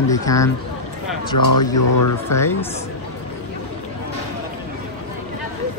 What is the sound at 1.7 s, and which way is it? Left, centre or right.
Speech, left.